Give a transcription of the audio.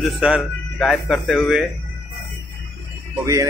Sir drive करते हुए वो भी।